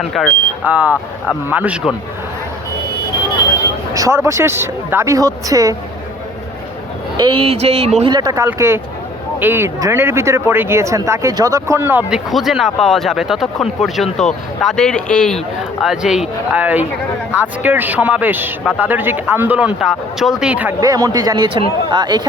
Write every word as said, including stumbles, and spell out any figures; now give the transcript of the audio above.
এখানকার আহ, মানুষগণ। সর্বশেষ দাবি হচ্ছে, এই যেই মহিলাটা কালকে এই ড্রেনের ভিতরে পড়ে গিয়েছেন, তাকে যতক্ষণ না অবধি খুঁজে না পাওয়া যাবে ততক্ষণ পর্যন্ত তাদের এই আহ, যেই এই আজকের সমাবেশ বা তাদের যে আন্দোলনটা চলতেই থাকবে, এমনটি জানিয়েছেন আহ, এখানে।